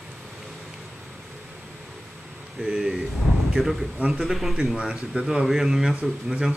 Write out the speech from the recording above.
Quiero que antes de continuar, si usted todavía no se han